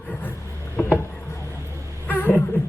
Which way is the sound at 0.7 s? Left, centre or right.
Left.